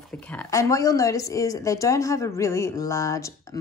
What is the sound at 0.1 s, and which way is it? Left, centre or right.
Speech, centre.